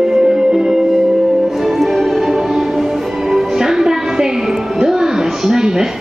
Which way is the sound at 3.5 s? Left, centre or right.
Centre.